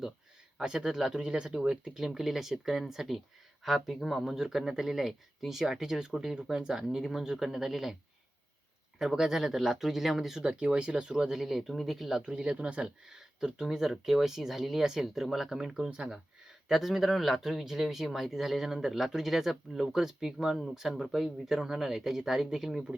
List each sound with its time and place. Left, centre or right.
0.6 s speech: centre
6.8 s speech: centre
9.0 s speech: centre
10.4 s speech: right; by 12.2 s centre
12.2 s speech: right
13.1 s speech: centre
15.7 s speech: right
16.6 s speech: centre